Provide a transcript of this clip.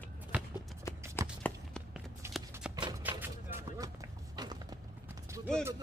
Good.